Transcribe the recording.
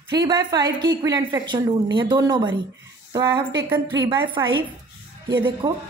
3/5 की equivalent fraction ढूंढनी है दोनों बारी। तो I have taken 3/5, ये देखो।